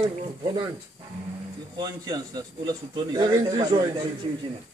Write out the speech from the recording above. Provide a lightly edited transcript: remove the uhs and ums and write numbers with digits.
0.75 ইঞ্চি। কয় ইঞ্চি আনছিলা? ওলা ছোট নি? 1 ইঞ্চি, 1.25 ইঞ্চি। ইঞ্চি না।